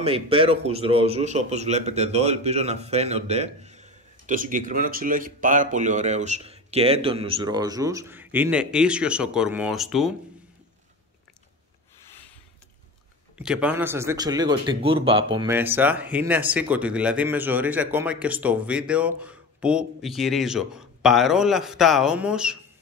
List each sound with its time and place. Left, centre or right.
0.0 s a man's voice: centre
13.4 s a man's voice: centre